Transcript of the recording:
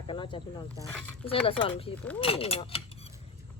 กันเนาะจ้ะพี่น้องจ้าไม่ใช่ละสอนพี่โอ้ยเนาะ